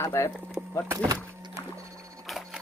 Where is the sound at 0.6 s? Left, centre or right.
Centre.